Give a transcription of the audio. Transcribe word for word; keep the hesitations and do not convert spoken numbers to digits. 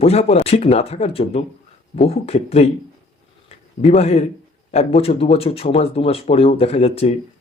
বোঝাপড়া ঠিক না থাকার জন্য বহু ক্ষেত্রেই বিবাহের এক বছর, দু বছর, ছ মাস, দু মাস পরেও দেখা যাচ্ছে।